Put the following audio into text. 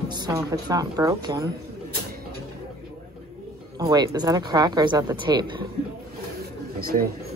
So if it's not broken. Oh wait, is that a crack or is that the tape? I see.